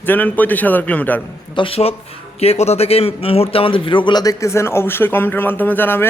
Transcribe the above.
Genuine 35,000 kilometre. দর্শক, কে কোথা থেকে এই মুহূর্তে আমাদের ভিডিওগুলো দেখতেছেন, অবশ্যই কমেন্টের মাধ্যমে জানাবেন।